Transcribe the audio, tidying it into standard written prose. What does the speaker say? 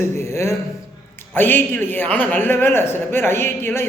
ஐஐடியில் ஆனால் நல்ல வேளை சில பேர் ஐஐடியெல்லாம்.